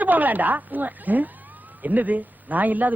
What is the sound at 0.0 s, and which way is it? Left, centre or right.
A man's voice, right.